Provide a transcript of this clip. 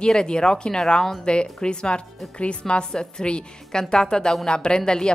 Dire di Rockin' Around the Christmas Tree, cantata da una Brenda Lee.